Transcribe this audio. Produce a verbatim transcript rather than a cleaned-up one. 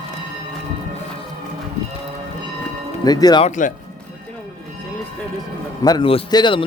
నిద్ర రావట్లే. మరి నువ్వు వస్తే కదా.